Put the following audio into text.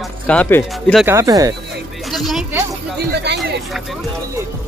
कहाँ पे? इधर कहाँ पे है? इधर यहीं पे, उस दिन बताएंगे।